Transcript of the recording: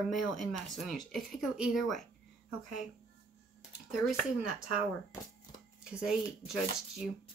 Male and masculine energy. It could go either way, okay? They're receiving that Tower because they judged you.